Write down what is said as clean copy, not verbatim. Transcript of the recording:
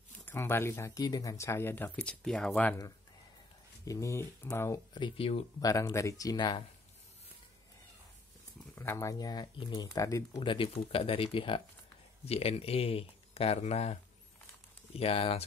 Kembali lagi dengan saya David Setiawan. Ini mau review barang dari Cina. Namanya ini tadi udah dibuka dari pihak JNE karena ya langsung.